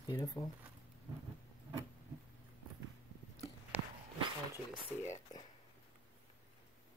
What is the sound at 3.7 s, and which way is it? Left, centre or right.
Walk, centre.